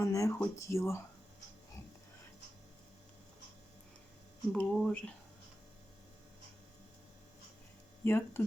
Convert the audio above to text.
Не хотіла. Боже. Як тут.